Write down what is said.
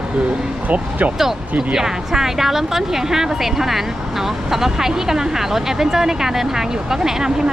คือครบจบ จบ ทีเดียว ทุกอย่างใช่ ดาวน์เริ่มต้นเพียง 5%เท่านั้นเนาะสำหรับใครที่กำลังหารถ adventure ในการเดินทางอยู่ก็แนะนำให้มา